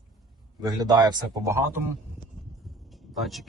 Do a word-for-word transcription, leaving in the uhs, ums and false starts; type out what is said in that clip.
Виглядає все по-багатому. Датчики.